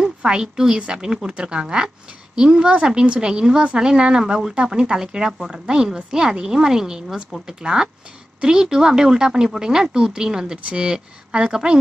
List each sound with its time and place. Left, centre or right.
0.2 s a woman's voice: centre